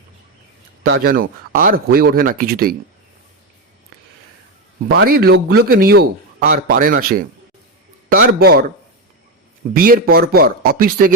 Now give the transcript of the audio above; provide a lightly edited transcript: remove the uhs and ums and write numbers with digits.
তা যেন আর হয়ে ওঠে না কিছুতেই। বাড়ির লোকগুলোকে নিয়েও আর পারে না সে। তার বর বিয়ের পরপর অফিস থেকে।